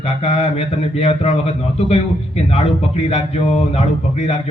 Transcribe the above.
કાકા, મેં તમને 2-3 વખત નહોતું કહ્યું કે નાડું પકડી રાખજો, નાડું પકડી રાખજો.